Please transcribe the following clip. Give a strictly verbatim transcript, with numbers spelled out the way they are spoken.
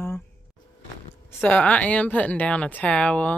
So I am putting down a towel.